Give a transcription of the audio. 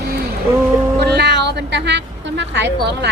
คนลาวเป็นตาฮักคนมาขายของหลาย